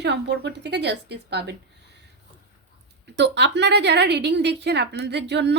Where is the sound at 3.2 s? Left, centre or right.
Right.